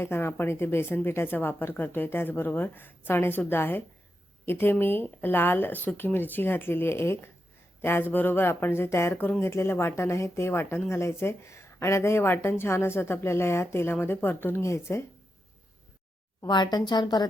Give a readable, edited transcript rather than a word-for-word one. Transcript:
कारण आपण इथे बेसन पिठाचा वापर करतोय, त्याचबरोबर चणेसुद्धा आहे. इथे मी लाल सुकी मिरची घातलेली आहे एक. त्याचबरोबर आपण जे तयार करून घेतलेलं वाटण आहे ते वाटण घालायचं आहे आणि आता हे वाटण छान असं आपल्याला या तेलामध्ये परतून घ्यायचं आहे. वाटण छान परत.